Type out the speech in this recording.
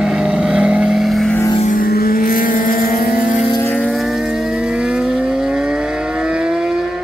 (no speech)